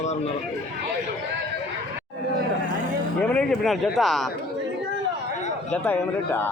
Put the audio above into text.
ఏం రేటు చెప్పినారు జత? జత ఏం రేటా?